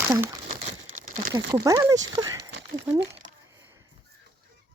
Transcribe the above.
Там таке кубелечко, і вони.